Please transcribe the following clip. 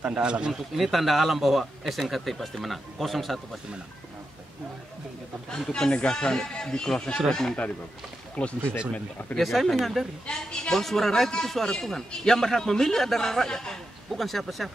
Tanda alam. Untuk ini tanda alam bahwa SNKT pasti menang, 01 pasti menang. Untuk penegasan di closing statement tadi, Bapak. Closing statement. Ya, saya menyadari bahwa suara rakyat itu suara Tuhan. Yang berhak memilih adalah rakyat, bukan siapa-siapa.